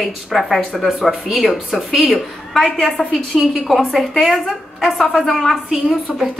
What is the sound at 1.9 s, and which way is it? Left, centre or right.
Speech, right.